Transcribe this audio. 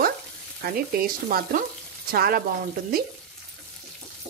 కానీ టేస్ట్ మాత్రం చాలా బాగుంటుంది.